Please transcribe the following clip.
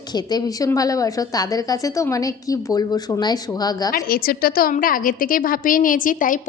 খেতে ভীষণ ভালোবাসো তাদের কাছে তো মানে কি বলবো, সোনায় সোহাগা। আর এঁচোড়টা তো আমরা আগে থেকেই ভাপিয়ে নিয়েছি, তাই।